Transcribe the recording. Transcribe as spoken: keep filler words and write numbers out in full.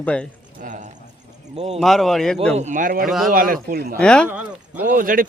ભાઈ. બહુ મારવાડી એકદમ. મારવાડી બહુ હાલે છે ફૂલમાં. હે. બહુ ઝડપ.